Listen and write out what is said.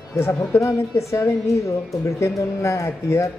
Desafortunadamente se ha venido convirtiendo en una actividad.